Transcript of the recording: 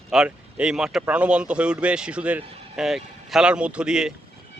আর এই মাঠটা প্রাণবন্ত হয়ে উঠবে শিশুদের খেলার মধ্য দিয়ে।